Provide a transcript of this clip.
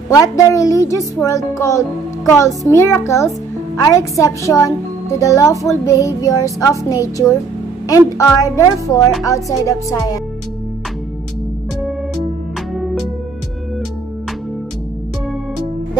What the religious world calls miracles are exceptions to the lawful behaviors of nature and are therefore outside of science. The